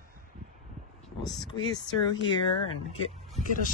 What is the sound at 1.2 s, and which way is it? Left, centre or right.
Speech, centre.